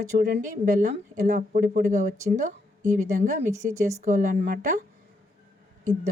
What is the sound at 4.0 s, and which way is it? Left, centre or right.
Speech, right.